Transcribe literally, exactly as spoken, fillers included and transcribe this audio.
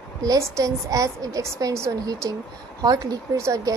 Less tense as it expands on heating. Hot liquids or